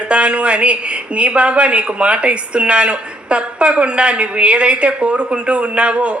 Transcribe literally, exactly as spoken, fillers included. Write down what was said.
పెడతాను అని నీ బాబా నీకు మాట ఇస్తున్నాను. తప్పకుండా నువ్వు ఏదైతే కోరుకుంటూ ఉన్నావో.